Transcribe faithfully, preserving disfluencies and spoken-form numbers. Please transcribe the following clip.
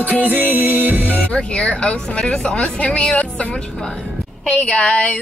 Crazy. We're here. Oh, somebody just almost hit me. That's so much fun. Hey guys.